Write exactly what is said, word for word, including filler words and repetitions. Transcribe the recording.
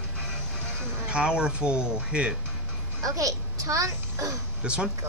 Powerful hit. Okay, turn. This one?